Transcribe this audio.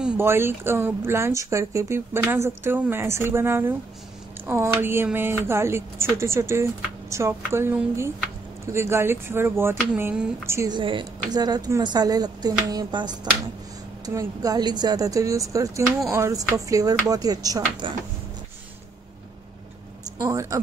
Boil blanch करके भी बना सकते हो, मैं ऐसे ही बना रही हूँ। और ये मैं गार्लिक छोटे छोटे चॉप कर लूँगी, क्योंकि गार्लिक फ्लेवर बहुत ही मेन चीज़ है, ज़रा तो मसाले लगते नहीं हैं पास्ता में, तो मैं गार्लिक ज़्यादातर यूज़ करती हूँ और उसका फ्लेवर बहुत ही अच्छा आता है। और अब।